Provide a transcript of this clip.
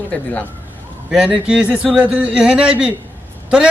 চুলকে দিলাম। ব্যানের কি হয়েছে? চুল তুই এখানে আইবি তোরে।